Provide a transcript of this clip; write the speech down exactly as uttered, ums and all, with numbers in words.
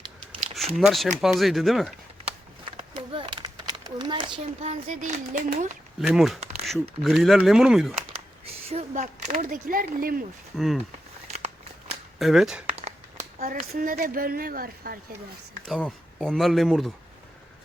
Şunlar şempanzeydi değil mi? Baba, onlar şempanze değil, lemur. Lemur. Şu griler lemur muydu? Şu bak, oradakiler lemur. Hmm. Evet. Arasında da bölme var fark edersen. Tamam. Onlar lemurdu.